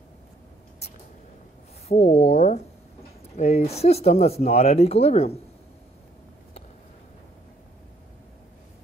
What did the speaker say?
For a system that's not at equilibrium.